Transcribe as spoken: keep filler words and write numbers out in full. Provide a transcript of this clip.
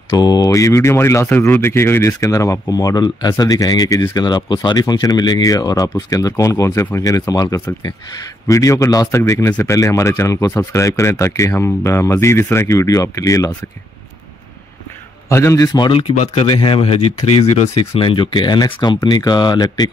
तो ये वीडियो हमारी लास्ट तक ज़रूर देखिएगा, जिसके अंदर हम आपको मॉडल ऐसा दिखाएंगे कि जिसके अंदर आपको सारी फंक्शन मिलेंगी और आप उसके अंदर कौन कौन से फंक्शन इस्तेमाल कर सकते हैं। वीडियो को लास्ट तक देखने से पहले हमारे चैनल को सब्सक्राइब करें ताकि हम मज़ीद इस तरह की वीडियो आपके लिए ला सकें। आज हम जिस मॉडल की बात कर रहे हैं वह है जी three zero six nine, जो कि N x company का इलेक्ट्रिक।